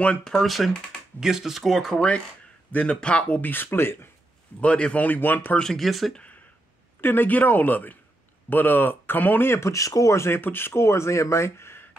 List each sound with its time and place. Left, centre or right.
0.2 s speech: centre
1.2 s speech: centre
1.6 s speech: centre
2.7 s speech: left
4.6 s speech: left
5.6 s speech: centre
5.9 s speech: centre
7.0 s speech: left
9.5 s speech: left
10.3 s speech: left